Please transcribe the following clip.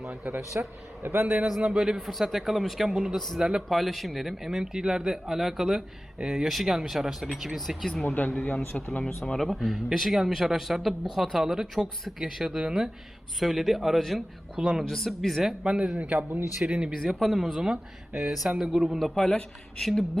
Arkadaşlar. Ben de en azından böyle bir fırsat yakalamışken bunu da sizlerle paylaşayım dedim. MMT'lerde alakalı yaşı gelmiş araçlar, 2008 modelli yanlış hatırlamıyorsam araba. Yaşı gelmiş araçlarda bu hataları çok sık yaşadığını söyledi aracın kullanıcısı bize. Ben de dedim ki abi bunun içeriğini biz yapalım o zaman. Sen de grubunda paylaş. Şimdi bu